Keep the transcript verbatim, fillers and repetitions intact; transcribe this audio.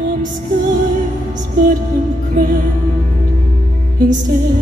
Skies, but I'm cracked instead.